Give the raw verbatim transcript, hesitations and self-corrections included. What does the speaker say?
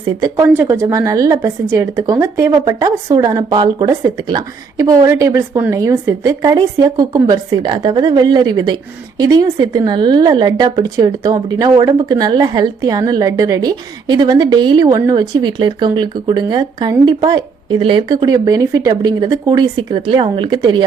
சேர்த்து கொஞ்சம் கொஞ்சமாக நல்லா பிசைஞ்சு எடுத்துக்கோங்க. தேவைப்பட்டால் சூடான பால் கூட சேர்த்துக்கலாம். இப்போ ஒரு டேபிள் ஸ்பூன் நெய்யும் சேர்த்து கடைசியாக குக்கும்பர் சீட், அதாவது வெள்ளரி விதை, இதையும் சேர்த்து நல்லா லட்டாக பிடிச்சி எடுத்தோம் அப்படின்னா உடம்புக்கு நல்ல ஹெல்த்தியான லட்டு ரெடி. இது வந்து டெய்லி ஒன்று வச்சு வீட்டில் இருக்கவங்களுக்கு கொடுங்க. கண்டிப்பாக இதில் இருக்கக்கூடிய பெனிஃபிட் அப்படிங்கிறது கூடிய சீக்கிரத்துலேயே அவங்களுக்கு தெரிய.